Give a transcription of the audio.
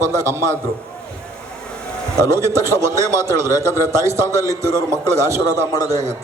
ಬಂದಾಗ ಅಮ್ಮ ಅಂದ್ರು. ಅಲ್ಲಿ ಹೋಗಿದ ತಕ್ಷಣ ಒಂದೇ ಮಾತು ಹೇಳಿದ್ರು, ಯಾಕಂದ್ರೆ ತಾಯಿ ಸ್ಥಾನದಲ್ಲಿ ನಿಂತಿರೋರು ಮಕ್ಕಳಿಗೆ ಆಶೀರ್ವಾದ ಮಾಡೋದು ಹೆಂಗಂತ.